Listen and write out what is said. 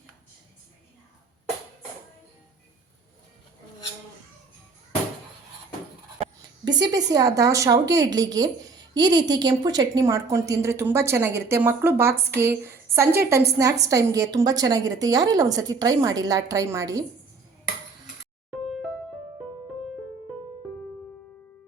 ಬಿಸಿ ಬಿಸಿಯಾದ ಶಾವಿಗೆ ಇಡ್ಲಿಗೆ ಈ ರೀತಿ ಕೆಂಪು ಚಟ್ನಿ ಮಾಡ್ಕೊಂಡು ತಿಂದರೆ ತುಂಬ ಚೆನ್ನಾಗಿರುತ್ತೆ. ಮಕ್ಕಳು ಬಾಕ್ಸ್ಗೆ, ಸಂಜೆ ಟೈಮ್ ಸ್ನ್ಯಾಕ್ಸ್ ಟೈಮ್ಗೆ ತುಂಬ ಚೆನ್ನಾಗಿರುತ್ತೆ. ಯಾರೆಲ್ಲ ಒಂದು ಸತಿ ಟ್ರೈ ಮಾಡಿಲ್ಲ, ಟ್ರೈ ಮಾಡಿ.